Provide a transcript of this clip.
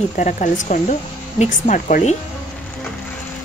ಈ ಥರ ಕಲಿಸ್ಕೊಂಡು ಮಿಕ್ಸ್ ಮಾಡ್ಕೊಳ್ಳಿ.